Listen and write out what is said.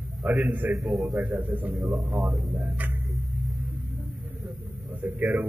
I didn't say balls, actually I said something a lot harder than that. I said get away.